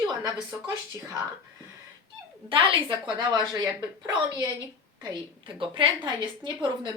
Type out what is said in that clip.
Na wysokości h i dalej zakładała, że jakby promień tego pręta jest nieporównywalny.